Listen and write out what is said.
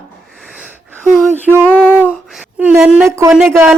ಅಯ್ಯೋ, ನನ್ನ ಕೊನೆಗಾಲ.